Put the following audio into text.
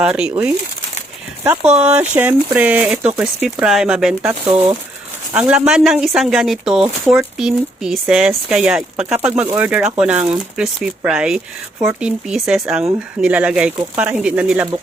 Ari, uy. Tapos, syempre, ito crispy fry, mabenta to. Ang laman ng isang ganito, 14 pieces. Kaya, kapag mag-order ako ng crispy fry, 14 pieces ang nilalagay ko para hindi na nila.